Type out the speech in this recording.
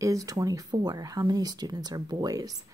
is 24. How many students are boys?